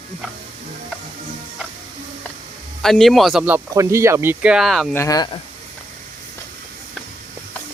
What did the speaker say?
อันนี้เหมาะสำหรับคนที่อยากมีกล้ามนะฮะ